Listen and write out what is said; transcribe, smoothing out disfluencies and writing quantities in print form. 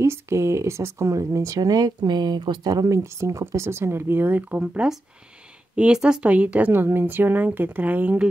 Que esas, como les mencioné, me costaron 25 pesos en el video de compras. Y estas toallitas nos mencionan que traen